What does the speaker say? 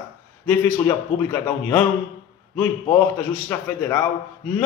Defensoria Pública da União, não importa, Justiça Federal, não.